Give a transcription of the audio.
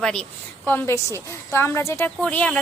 সবারই কম বেশি। তো আমরা যেটা করি, আমরা